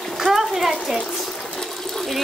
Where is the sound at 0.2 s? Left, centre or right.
Centre.